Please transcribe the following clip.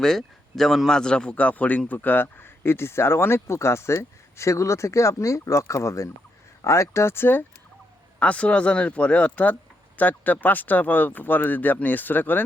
যেমন মাজরা পোকা, ফড়িং পোকা, ইটিসি আরও অনেক পোকা আছে, সেগুলো থেকে আপনি রক্ষা পাবেন। আরেকটা হচ্ছে আসর আজানের পরে, অর্থাৎ 4টা 5টা পরে যদি আপনি স্প্রে করেন।